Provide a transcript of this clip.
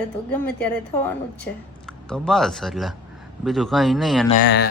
તો ગમે ત્યારે થવાનું જ છે. તો બસ, એટલે બીજું કંઈ નહીં. અને.